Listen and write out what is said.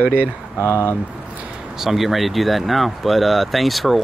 So I'm getting ready to do that now. But thanks for